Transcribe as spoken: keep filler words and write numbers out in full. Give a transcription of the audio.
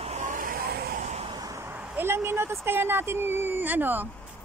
Ilang minutos kaya natin, ano?